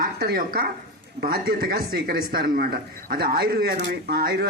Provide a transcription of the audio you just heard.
Doctor యొక్క బాధ్యతగా స్వీకరిస్తారనమాట. అది ఆయుర్వేదం.